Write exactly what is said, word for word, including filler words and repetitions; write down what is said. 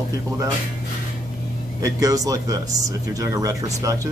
People about. It goes like this. If you're doing a retrospective,